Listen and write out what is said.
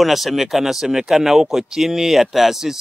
Unasemekana semekana huko chini ya taasisi.